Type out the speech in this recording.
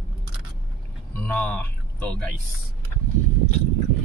Nah, tuh guys.